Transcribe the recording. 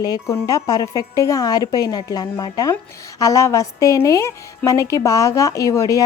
లేకుండా పర్ఫెక్ట్గా ఆరిపోయినట్లు అనమాట. అలా వస్తేనే మనకి బాగా ఈ వడియాలు.